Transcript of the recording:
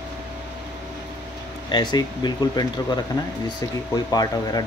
ऐसे ही बिल्कुल प्रिंटर को रखना है जिससे कि कोई पार्ट वगैरह।